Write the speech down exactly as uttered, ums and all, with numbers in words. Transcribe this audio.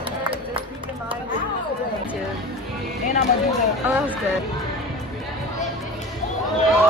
And I'm gonna do the. Oh, that was good.